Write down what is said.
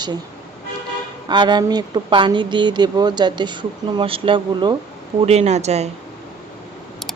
আর আমি একটু পানি দিয়ে দেব যাতে শুকনো মশলাগুলো পুড়ে না যায়।